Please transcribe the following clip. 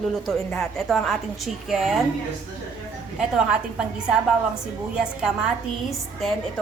Lulutuin lahat. Ito ang ating chicken. Ito ang ating panggisa, bawang sibuyas, kamatis. Then ito